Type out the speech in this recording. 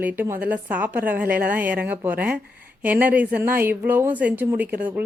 சொல்லிட்டு முதல்ல சாப்பிட்ற வேலையில தான் இறங்க போகிறேன். என்ன ரீசன்னா, இவ்வளவும் செஞ்சு முடிக்கிறதுக்குள்ளே.